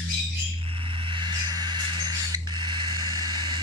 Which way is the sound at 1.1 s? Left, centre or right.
Centre.